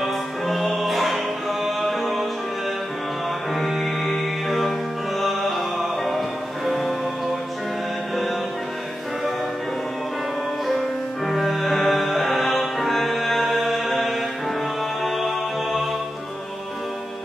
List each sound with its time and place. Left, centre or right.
0.0 s music: centre
3.5 s music: centre
10.7 s music: centre